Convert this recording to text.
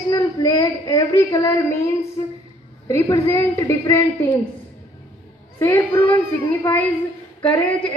National flag, every color means represent different things. Saffron signifies courage.